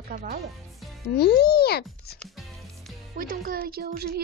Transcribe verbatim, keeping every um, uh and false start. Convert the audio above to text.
Ковала? Нет! Ой, там я уже вижу.